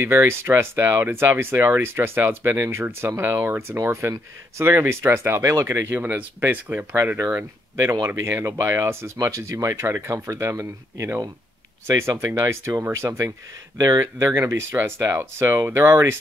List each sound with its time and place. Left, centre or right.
0.0 s speech: right
7.7 s speech: right
13.7 s speech: right